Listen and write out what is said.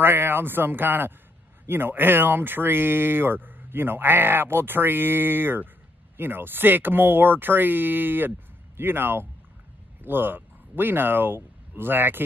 Around some kind of, you know, elm tree or, you know, apple tree or, you know, sycamore tree. And, you know, look, we know Zach.